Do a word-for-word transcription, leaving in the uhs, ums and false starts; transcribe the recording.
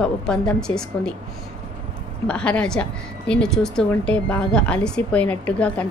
ఒప్పందం చేసుకుంది. మహారాజా, నిన్ను చూస్తూ ఉంటే బాగా అలసిపోయినట్టుగా.